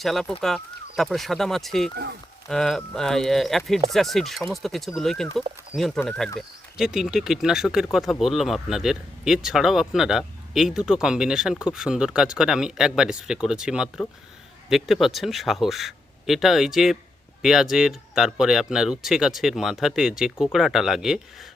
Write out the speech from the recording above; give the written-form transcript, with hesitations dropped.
চেলাপোকা, তারপরে সাদামাছি, aphid, jassid সমস্ত কিছুগুলোই কিন্তু নিয়ন্ত্রণে থাকবে। যে তিনটে কীটনাশকের কথা বললাম আপনাদের, এছাড়াও আপনারা এই দুটো কম্বিনেশন খুব সুন্দর কাজ করে। আমি একবার স্প্রে করেছি মাত্র, দেখতে পাচ্ছেন সাহস। এটা এই যে পেঁয়াজের, তারপরে আপনার উচ্ছে গাছের মাথাতে যে কোকড়াটা লাগে,